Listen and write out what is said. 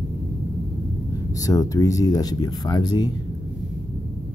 So 3z, that should be a 5z.